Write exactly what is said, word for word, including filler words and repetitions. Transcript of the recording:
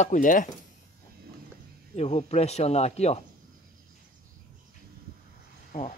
A colher, eu vou pressionar aqui, ó. Ó.